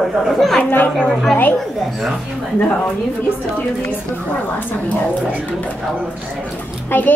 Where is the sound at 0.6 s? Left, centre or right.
Left.